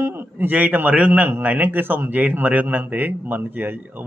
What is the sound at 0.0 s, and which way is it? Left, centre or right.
A man's voice, right.